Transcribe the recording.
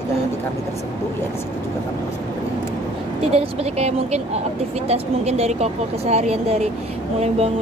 Hati kami tersentuh, ya di situ juga kami langsung beri. Tidak seperti kayak mungkin aktivitas mungkin dari Koko keseharian dari mulai bangun.